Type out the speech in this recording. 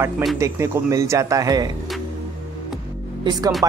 Compartment देखने को मिल जाता है। इस।